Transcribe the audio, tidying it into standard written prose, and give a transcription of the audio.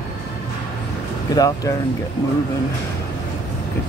Get out there and get moving. Get